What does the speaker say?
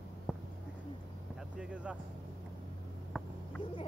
Ich hab's dir gesagt.